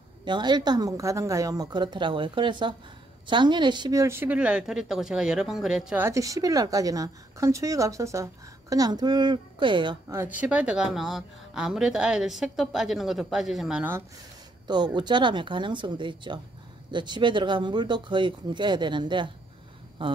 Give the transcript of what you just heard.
영하 1도 한번 가던가요. 뭐 그렇더라고요. 그래서 작년에 12월 10일 날 드렸다고 제가 여러 번 그랬죠. 아직 10일 날까지는 큰 추위가 없어서 그냥 둘 거예요. 집에 들어가면 아무래도 아이들 색도 빠지는 것도 빠지지만은 또 웃자람의 가능성도 있죠. 집에 들어가면 물도 거의 굶겨야 되는데.